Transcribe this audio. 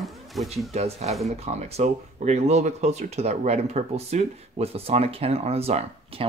Which he does have in the comic. So we're getting a little bit closer to that red and purple suit with the sonic cannon on his arm. Can't